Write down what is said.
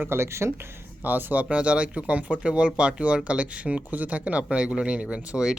Collection. So আপনারা যারা একটু comfortable party war collection খুঁজে থাকেন, আপনারা এগুলো নিয়ে নেবেন। সো এটা।